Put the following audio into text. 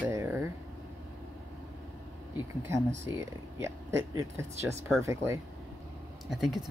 There. You can kind of see it. Yeah, it fits just perfectly. I think it's